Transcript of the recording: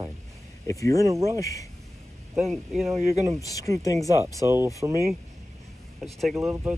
If you're in a rush, then, you know, you're gonna screw things up. So for me, I just take a little bit.